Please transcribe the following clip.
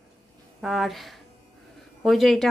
আর ওই যে এটা।